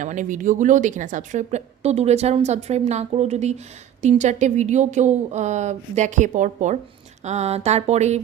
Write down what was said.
মানে ভিডিওগুলোও দেখি না, সাবস্ক্রাইব তো দূরে ছাড়ুন, সাবস্ক্রাইব না করেও যদি 3-4টে ভিডিও কেউ দেখে পরপর, তারপরে।